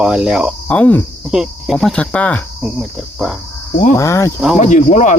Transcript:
แล้ว เอ้า ออกมาจากป่า ออกมาจากป่า โอ้ ว้าย เอ้า มายืนหัวเราะ